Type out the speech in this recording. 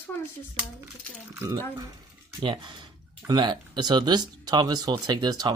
This one is just like a magnet. Yeah. So this Thomas will take this Thomas.